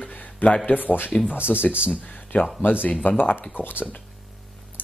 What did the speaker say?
Bleibt der Frosch im Wasser sitzen. Tja, mal sehen, wann wir abgekocht sind.